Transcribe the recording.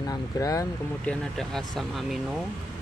6 gram, kemudian ada asam amino.